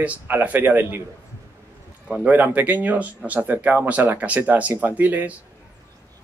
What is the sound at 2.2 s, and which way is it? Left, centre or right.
A man's voice, centre.